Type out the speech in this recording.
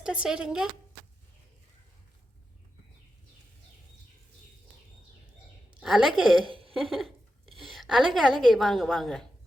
செய்கிறீங்க? அழகே அழகே அழகே, வாங்க வாங்க.